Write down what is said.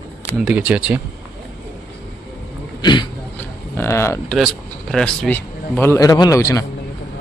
ଏମିତି କିଛି ଅଛି। ଡ୍ରେସ୍ ଫ୍ରେସ୍ ବି ଭଲ। ଏଇଟା ଭଲ ଲାଗୁଛି ନା?